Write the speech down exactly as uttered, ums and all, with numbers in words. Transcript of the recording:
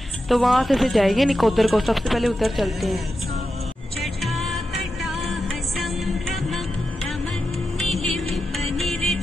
तो वहाँ से फिर जाएंगे निकोदर को, सबसे पहले उधर चलते हैं।